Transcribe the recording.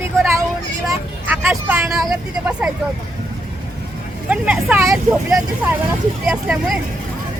Go round किंवा आकाश पाळणा वगैरे तिथे बसायचं होतं. पण साहेब झोपले होते, साहेबांना सुट्टी असल्यामुळे.